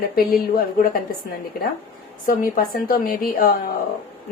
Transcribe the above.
పెళ్ళిళ్ళు అవి కూడా కనిపిస్తుందండి ఇక్కడ. సో మీ పర్సన్తో మేబీ.